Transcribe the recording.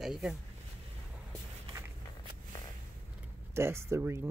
There you go. That's the